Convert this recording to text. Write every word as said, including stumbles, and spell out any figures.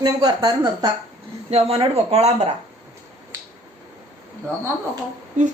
നമുക്ക് വർത്താനം നിർത്താം. ജോമോനോട് പൊക്കോളാൻ പറ. ജോമോൻ പോക്കോ.